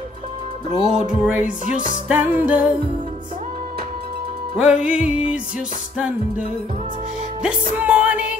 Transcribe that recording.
Lord, raise your standards. Raise your standards. This morning.